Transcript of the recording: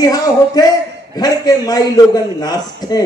बिहाव होथे, घर के माई लोगन नाचथे।